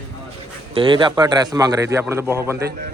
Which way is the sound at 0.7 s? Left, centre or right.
Centre.